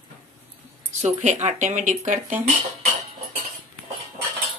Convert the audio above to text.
सूखे आटे में डिप करते हैं।